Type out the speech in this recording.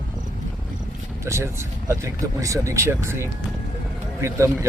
तसेच अतिरिक्त पोलीस अधीक्षक श्री प्रीतम.